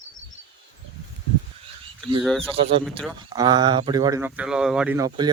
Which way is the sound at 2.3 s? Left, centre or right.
Centre.